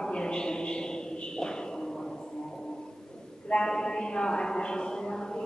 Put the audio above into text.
Jeles elősegítését fogom használni. Kráfi Béla Ágnes asszonynak.